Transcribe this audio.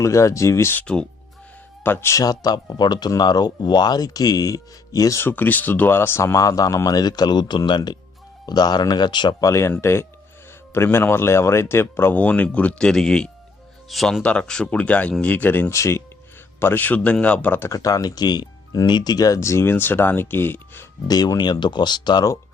జీవిస్తూ పశ్చాత్తాపడుతున్నారో వారికి యేసుక్రీస్తు ద్వారా సమాధానం అనేది కలుగుతుందండి. ఉదాహరణగా చెప్పాలి అంటే, ప్రియమైన వాళ్ళు, ఎవరైతే ప్రభువుని గుర్తెరిగి సొంత రక్షకుడిగా అంగీకరించి పరిశుద్ధంగా బ్రతకటానికి, నీతిగా జీవించడానికి దేవుని యొద్దకు వస్తారో.